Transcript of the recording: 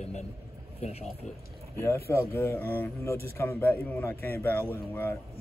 And then finish off it. Yeah, it felt good. Just coming back, even when I came back, I wasn't where I